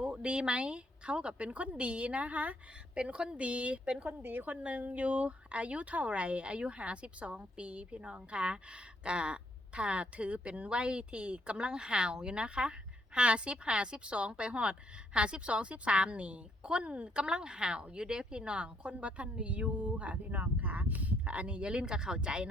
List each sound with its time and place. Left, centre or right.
0.0 s speech: right
4.2 s a woman's voice: right
4.6 s speech: right